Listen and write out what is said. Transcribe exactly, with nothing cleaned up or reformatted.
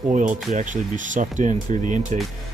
oil to actually be sucked in through the intake.